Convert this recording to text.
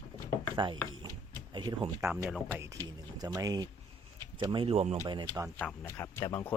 ใส่ ไอ้ที่ผมตำเนี่ยลงไปอีกทีหนึ่งจะไม่รวมลงไปในตอนตำนะครับ แต่บางคน